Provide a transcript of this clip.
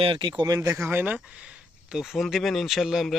আর কি কমেন্ট দেখা হয় না, তো ফোন দিবেন ইনশাল্লাহ আমরা।